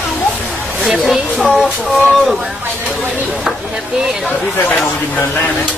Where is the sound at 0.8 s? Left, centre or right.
Centre.